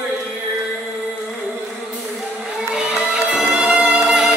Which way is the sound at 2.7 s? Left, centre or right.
Centre.